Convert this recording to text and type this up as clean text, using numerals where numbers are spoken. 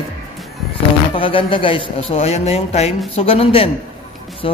So napakaganda guys. So ayan na yung time. So ganun din. So